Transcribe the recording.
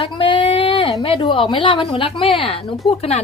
รักแม่ แม่ดูออกไหมล่ะว่าหนูรักแม่ หนูพูดขนาด